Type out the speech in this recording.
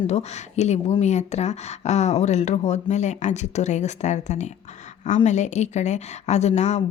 ಇಲ್ಲಿ ಭೂಮಿ ಹತ್ರ ಅವರೆಲ್ಲರೂ ಹೋದ್ಮೇಲೆ ಅಜಿತ್ತು ರೇಗಿಸ್ತಾ ಇರ್ತಾನೆ. ಆಮೇಲೆ ಈ ಕಡೆ ಅದನ್ನು.